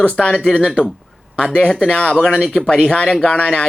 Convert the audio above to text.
നേതൃസ്ഥാനത്തിരുന്നിട്ടും അദ്ദേഹത്തിന് ആ അവഗണനയ്ക്ക് പരിഹാരം കാണാനായി.